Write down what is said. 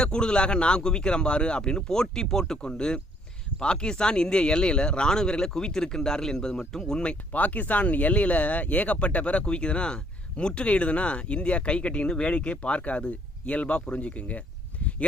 கூடுதலாக நான் குவிக்கிறேன் பாரு அப்படின்னு போட்டி போட்டுக்கொண்டு பாகிஸ்தான் இந்திய எல்லையில் இராணுவ வீரர்களை குவித்திருக்கின்றார்கள் என்பது மட்டும் உண்மை. பாகிஸ்தான் எல்லையில் ஏகப்பட்ட பேரை குவிக்குதுன்னா, முற்றுகையிடுதுன்னா இந்தியா கை கட்டின்னு வேடிக்கை பார்க்காது. இயல்பாக புரிஞ்சுக்குங்க.